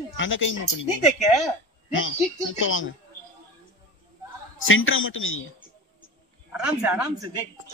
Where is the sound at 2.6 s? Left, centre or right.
Left.